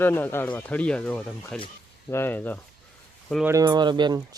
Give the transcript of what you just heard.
ઝાડવા થળિયા જોવો તમે ખાલી. જાય જો ફૂલવાડીમાં મારા બેન.